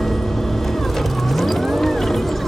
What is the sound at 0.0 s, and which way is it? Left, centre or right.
Vehicle, centre.